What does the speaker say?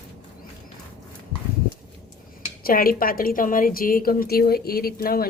જાડી પાતળી તમારે જે ગમતી હોય એ રીતના.